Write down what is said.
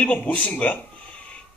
1번 뭐 쓴 거야?